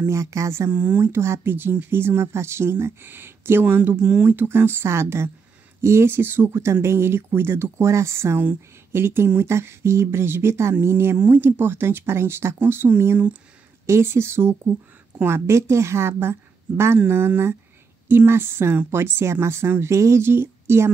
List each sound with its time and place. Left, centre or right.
0.1 s speech: right
0.7 s speech: right
1.0 s speech: right
4.0 s speech: centre
4.3 s speech: right
6.5 s speech: right
13.8 s speech: right
18.0 s speech: right